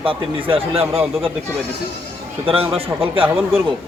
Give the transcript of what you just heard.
বাতির নিচে আসলে আমরা অন্ধকার দেখতে পাইতেছি। সুতরাং আমরা সকলকে আহ্বান করব।